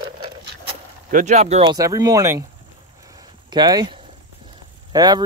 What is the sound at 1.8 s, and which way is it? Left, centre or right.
Speech, centre.